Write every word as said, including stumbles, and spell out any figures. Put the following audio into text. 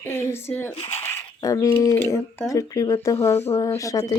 আমি শুটকি ভর্তা হওয়ার পর সাথে।